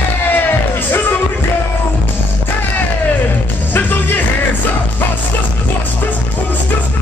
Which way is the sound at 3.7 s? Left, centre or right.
Left.